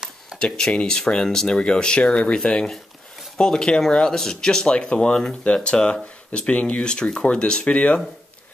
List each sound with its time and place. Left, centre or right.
0.4 s speech: centre